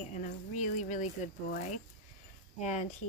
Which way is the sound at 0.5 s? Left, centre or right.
Left.